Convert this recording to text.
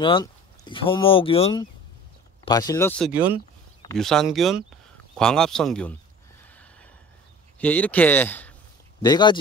효모균, 바실러스균, 유산균, 광합성균, 예, 이렇게 네 가지.